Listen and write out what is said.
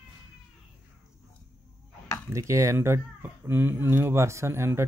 देखिए Android new version Android.